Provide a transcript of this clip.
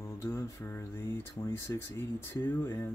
We'll do it for the 2682 and